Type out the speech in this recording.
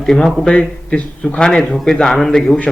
तेव्हा कुठे ते सुखाने झोपेचा आनंद घेऊ शकतात.